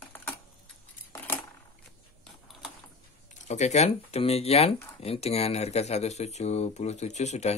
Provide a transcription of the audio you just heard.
Oke kan, demikian ini dengan harga 177 sudah.